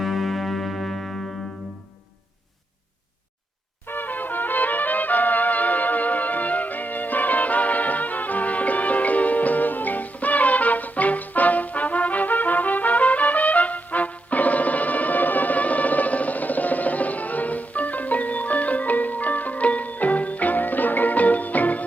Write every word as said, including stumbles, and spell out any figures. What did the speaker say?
(no speech)